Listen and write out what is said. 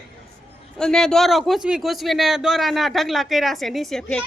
અને દોરો ઘૂસવી ઘૂસવીને દોરાના ઢગલા કર્યા છે નીચે ફેંકી.